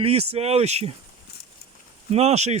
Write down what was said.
Селищі. Наше.